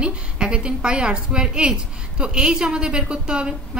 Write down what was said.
1/3 পাই আর square H. তো H আমাদের বের করতে হবে।